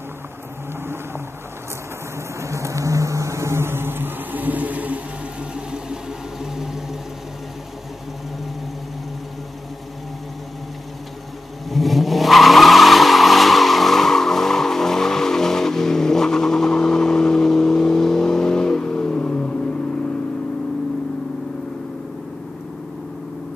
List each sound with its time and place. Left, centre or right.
2.4 s vehicle: right
5.5 s vehicle: centre
11.7 s vehicle: centre